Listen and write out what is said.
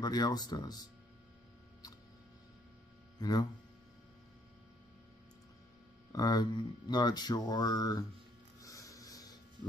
Else does. You know? I'm not sure.